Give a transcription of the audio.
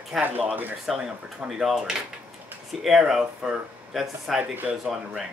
Catalog, and they're selling them for $20. See arrow for, that's the side that goes on the ring.